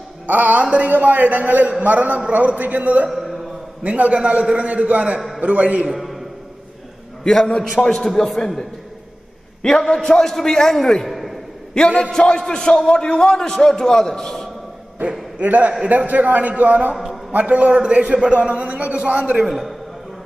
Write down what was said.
ആ ആന്തരികമായ ഇടങ്ങളിൽ മരണം പ്രവർത്തിക്കുന്നത് നിങ്ങൾക്കെന്നാൽ തിരഞ്ഞെടുക്കുവാൻ ഒരു വഴിയില്ല. You have no choice to be offended. You have no choice to be angry. You have no choice to show what you want to show to others. ഇടർച്ച കാണിക്കുവാനോ മറ്റുള്ളവരോട് ദേഷ്യപ്പെടുവാനോ ഒന്നും നിങ്ങൾക്ക് സ്വാതന്ത്ര്യമില്ല.